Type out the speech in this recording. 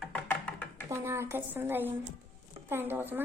Ben arkasındayım. Ben de o zaman.